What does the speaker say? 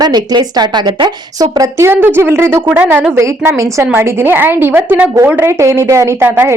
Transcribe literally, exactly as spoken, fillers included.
Necklace start ಆಗುತ್ತೆ. So ಪ್ರತಿಯೊಂದು ಜ್ಯುವೆಲ್ರಿದು ಕೂಡ ನಾನು ವೆಯ್ಟ್ ನ ಮೆನ್ಷನ್ ಮಾಡಿದ್ದೀನಿ. ಅಂಡ್ ಇವತ್ತಿನ ಗೋಲ್ಡ್ ರೇಟ್ ಏನಿದೆ ಅನಿತಾ ಅಂತ.